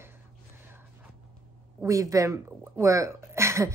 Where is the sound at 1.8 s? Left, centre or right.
Right.